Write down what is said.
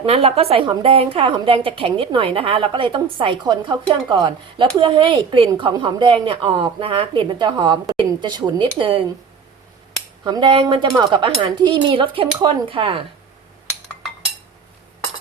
นั้นเราก็ใส่หอมแดงค่ะ หอมแดงจะแข็งนิดหน่อยนะคะ เราก็เลยต้องใส่คนเข้าเครื่องก่อน แล้วเพื่อให้กลิ่นของหอมแดงเนี่ยออกนะคะ กลิ่นมันจะหอม กลิ่นจะฉุนนิดนึง หอมแดงมันจะเหมาะกับอาหารที่มีรสเข้มข้นค่ะ